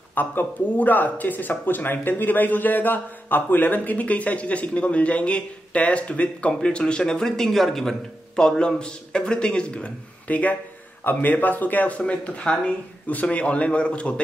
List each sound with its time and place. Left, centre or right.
0.1 s speech: left